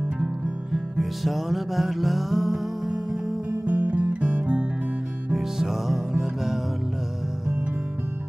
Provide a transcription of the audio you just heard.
It's all about love. It's all about love.